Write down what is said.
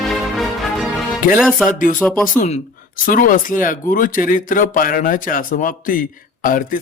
गेल्या 7 दिवसापासून सुरू असलेल्या गुरुचरित्र पारायणाच्या समाप्ती आरती.